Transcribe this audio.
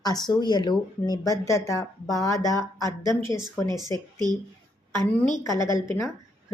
అసూయలు, నిబద్ధత, బాధ, అర్థం చేసుకునే శక్తి అన్నీ కలగలిపిన.